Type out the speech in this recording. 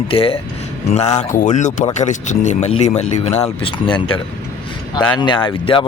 అంటే నాకు ఒళ్ళు పులకరిస్తుంది, మళ్ళీ మళ్ళీ వినాలనిపిస్తుంది అంటాడు. దాన్ని ఆ విద్యా.